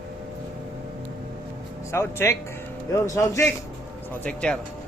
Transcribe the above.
Sound check. Yung sound check. Sound check, chair.